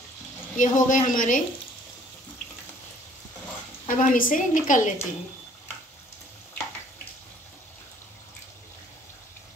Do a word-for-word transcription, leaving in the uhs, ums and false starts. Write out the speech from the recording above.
ये हो गए हमारे। अब हम इसे निकाल लेते हैं।